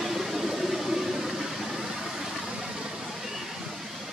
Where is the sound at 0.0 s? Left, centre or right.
Centre.